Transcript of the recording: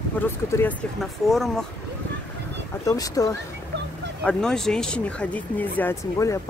Русско-турецких, на форумах о том, что одной женщине ходить нельзя, тем более по